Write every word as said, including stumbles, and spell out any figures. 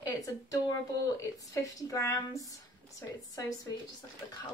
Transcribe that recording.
It's adorable. It's fifty grams, so it's so sweet. Just look at the colour.